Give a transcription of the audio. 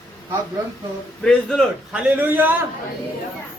हा ग्रंथ. Praise the Lord, hallelujah.